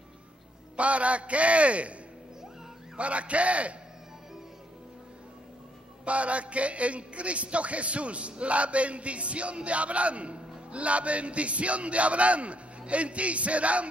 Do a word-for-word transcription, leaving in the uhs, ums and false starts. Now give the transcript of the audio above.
¿Para qué? ¿Para qué? Para que en Cristo Jesús la bendición de Abraham, la bendición de Abraham en ti serán.